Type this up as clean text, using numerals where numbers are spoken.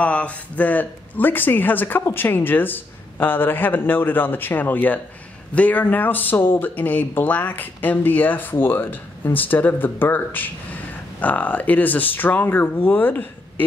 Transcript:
Off that Lixy has a couple changes that I haven't noted on the channel yet. They are now sold in a black MDF wood instead of the birch. It is a stronger wood.